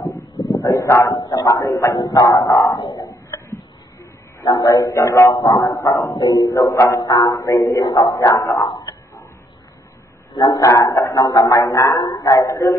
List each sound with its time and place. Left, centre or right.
0.5 s speech: left
1.1 s music: left
2.8 s music: left
4.6 s a man's voice: left
5.3 s music: left
5.8 s a man's voice: left
6.2 s music: left
7.4 s a man's voice: left
10.3 s speech: left
10.6 s a man's voice: left
11.2 s music: left
12.0 s music: left